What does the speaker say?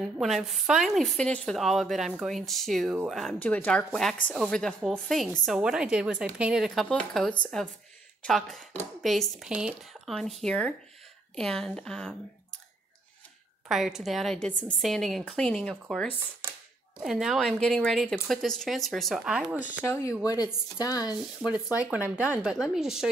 When I'm finally finished with all of it, I'm going to do a dark wax over the whole thing. So what I did was I painted a couple of coats of chalk-based paint on here. And prior to that, I did some sanding and cleaning, of course. And now I'm getting ready to put this transfer. So I will show you what it's done, what it's like when I'm done, but let me just show